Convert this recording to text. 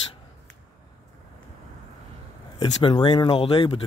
It's been raining all day, but the